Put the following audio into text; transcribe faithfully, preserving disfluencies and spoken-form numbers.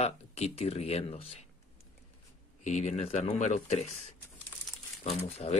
Kitty riéndose. Y viene la número tres. Vamos a ver.